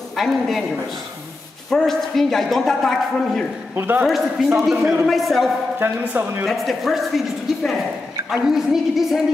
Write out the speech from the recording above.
I'm in dangerous. First thing, I don't attack from here. Burada First thing, I defend saldırmıyorum. Myself. Kendimi savunuyorum. That's the first thing, is to defend. I will sneak this hand.